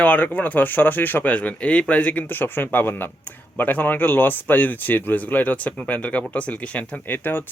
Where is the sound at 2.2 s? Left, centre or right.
Left.